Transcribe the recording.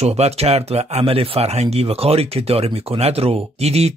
صحبت کرد و عمل فرهنگی و کاری که داره می‌کند رو دیدید.